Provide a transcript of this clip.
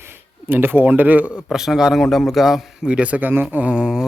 എന്റെ ഫോണിന്റെ ഒരു പ്രശ്നം കാരണം കൊണ്ട് നമുക്ക് ആ വീഡിയോസൊക്കെ ഒന്ന്.